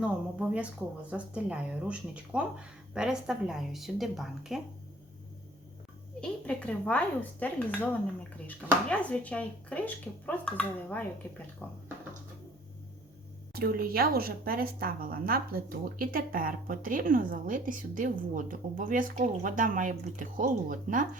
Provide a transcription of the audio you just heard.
Дном обов'язково застеляю рушничком, переставляю сюди банки і прикриваю стерилізованими кришками. Я, звичайно, кришки просто заливаю кип'ятком. Кастрюлю я вже переставила на плиту, і тепер потрібно залити сюди воду. Обов'язково вода має бути холодна.